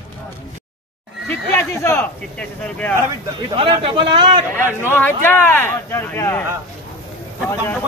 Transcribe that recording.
8700, 8700 रुपया। अरे डबल 8। 9000। 9000 रुपया।